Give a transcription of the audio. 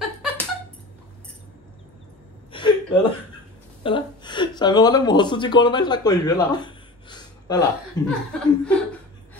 ହେଲା ହେଲା ସାଙ୍ଗମାନେ, ମୁଁ ହସୁଛି କଣ ପାଇଁ ସେଟା କହିବି। ହେଲା ହେଲା।